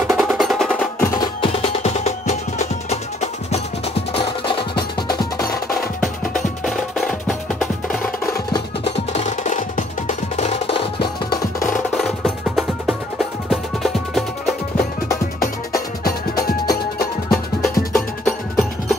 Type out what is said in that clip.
(no speech)